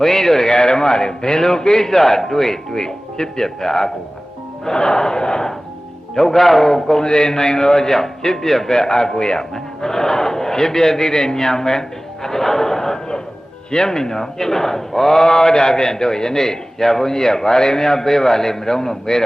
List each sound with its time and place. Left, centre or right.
0.0 s a man's voice: centre
6.1 s speech: centre
7.0 s a man's voice: left